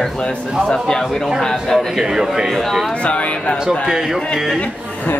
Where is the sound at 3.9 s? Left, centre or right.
Centre.